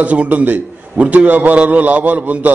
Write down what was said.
ఉంటుంది. వృత్తి వ్యాపారాల్లో లాభాలు పొందుతారు.